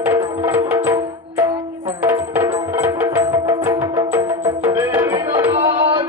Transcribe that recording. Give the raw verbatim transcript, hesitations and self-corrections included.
ದೇವಿ.